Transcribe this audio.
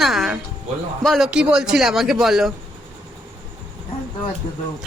না, বলো কি বলছিলে আমাকে বলো।